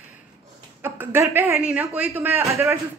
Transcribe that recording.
अब घर पे है नहीं ना कोई, तो मैं अदरवाइज।